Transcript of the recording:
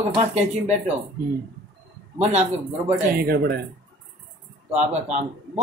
के पास कैंची में बैठो, मन आपका गड़बड़ है, कहीं गड़बड़ है, तो आपका काम।